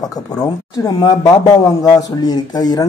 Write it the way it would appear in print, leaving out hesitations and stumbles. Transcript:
பார்க்க போகிறோம். நம்ம பாபா வங்கா சொல்லியிருக்க.